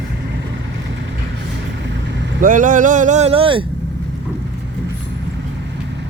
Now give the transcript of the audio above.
เลยเลยเลยเลยเลย